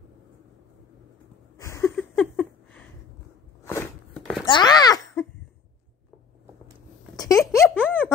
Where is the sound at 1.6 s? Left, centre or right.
Centre.